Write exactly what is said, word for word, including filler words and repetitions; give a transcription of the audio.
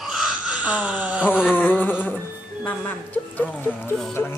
อ๋อ มัมมัมจุ๊บ อ๋อหนูกำลัง